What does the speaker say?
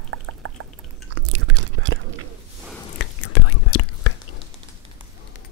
You're feeling better. You're feeling better, okay?